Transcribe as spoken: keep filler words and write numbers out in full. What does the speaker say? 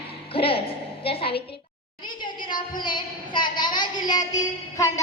खरंच जर सावित्री ज्योतिराव फुले सातारा जिल्ह्यातील खंडा.